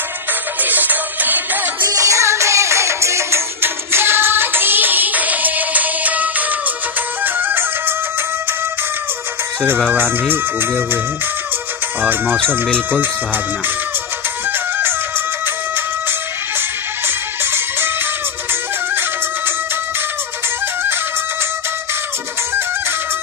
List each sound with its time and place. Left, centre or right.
0.3 s music: right
1.9 s music: right
9.9 s speech: right
12.0 s speech: right
15.4 s music: right
20.8 s music: right